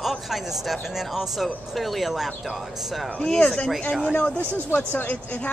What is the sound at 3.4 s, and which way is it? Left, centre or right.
Speech, left.